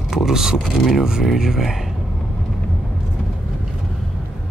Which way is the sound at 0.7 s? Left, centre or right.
Centre.